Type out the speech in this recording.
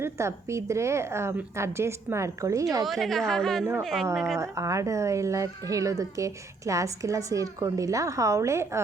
ತಪ್ಪಿದರೆ ಅಡ್ಜಸ್ಟ್ ಮಾಡ್ಕೊಳ್ಳಿ, ಯಾಕಂದರೆ ಅವಳೇನು ಹಾಡು ಎಲ್ಲ ಹೇಳೋದಕ್ಕೆ ಕ್ಲಾಸ್ಗೆಲ್ಲ ಸೇರಿಕೊಂಡಿಲ್ಲ. ಅವಳೇ.